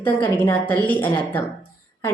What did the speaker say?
కలిగిన తల్లి అని అర్థం.